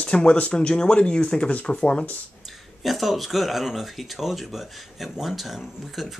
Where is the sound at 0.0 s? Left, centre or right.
Centre.